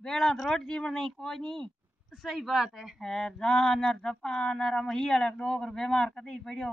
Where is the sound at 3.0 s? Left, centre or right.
Centre.